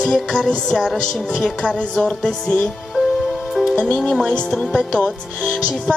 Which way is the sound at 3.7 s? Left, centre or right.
Left.